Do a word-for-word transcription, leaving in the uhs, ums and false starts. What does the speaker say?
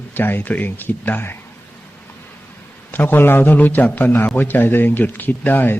ใจตัวเองคิดได้ ถ้าคนเราถ้ารู้จักตัณหาเพราะใจตัวเองหยุดคิดได้